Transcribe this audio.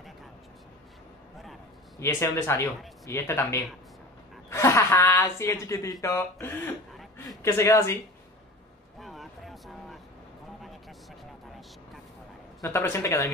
¿Y ese dónde salió? Y este también. Sigue chiquitito. Que se queda así. No está presente, queda.